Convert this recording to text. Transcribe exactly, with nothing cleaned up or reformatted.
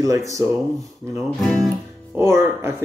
Like so, you know, or I can.